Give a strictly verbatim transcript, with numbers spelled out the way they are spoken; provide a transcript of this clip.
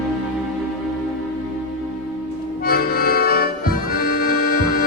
(no speech)